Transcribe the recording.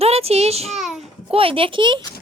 ধরেছিস? হ্যাঁ। কই দেখি।